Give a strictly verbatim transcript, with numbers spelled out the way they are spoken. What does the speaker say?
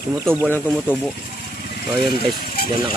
Tumutubo lang tumutubo. So ayun guys, yan lang.